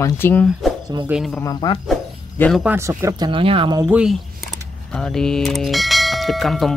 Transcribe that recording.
Mancing, semoga ini bermanfaat. Jangan lupa subscribe channelnya Amang Ubuy, diaktifkan tombol.